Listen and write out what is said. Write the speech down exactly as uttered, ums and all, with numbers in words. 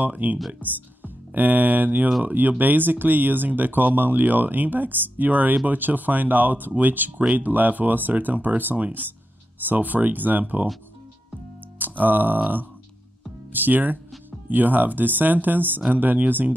Index. And you, you basically, using the Coleman-Liau index, you are able to find out which grade level a certain person is. So for example, uh, here you have this sentence, and then using